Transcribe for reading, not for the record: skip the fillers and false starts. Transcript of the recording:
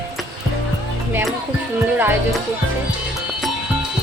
ম্যামও খুব সুন্দর আয়োজন করছে।